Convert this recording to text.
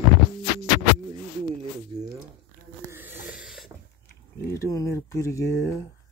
What are you doing, little girl? What are you doing, little pretty girl?